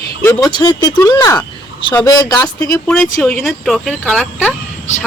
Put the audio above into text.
এবছরের তেঁতুল না সবে গাছ থেকে পড়েছে, ওই জন্য টকের কালারটা।